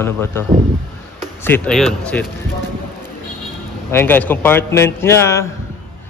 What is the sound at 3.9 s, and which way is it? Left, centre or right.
A man's voice, centre.